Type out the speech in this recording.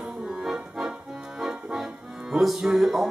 Aux yeux en